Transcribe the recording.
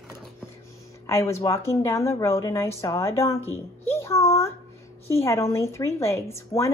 I was walking down the road and I saw a donkey. Hee-haw! He had only three legs, one